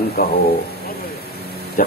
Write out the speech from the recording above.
कहो।